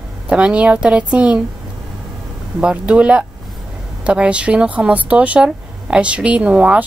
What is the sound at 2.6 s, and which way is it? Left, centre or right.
Speech, centre.